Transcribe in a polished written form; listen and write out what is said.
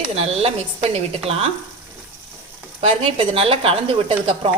இது நல்லா மிக்ஸ் பண்ணி விட்டுக்கலாம். பாருங்கள், இப்போ இது நல்லா கலந்து விட்டதுக்கப்புறம்.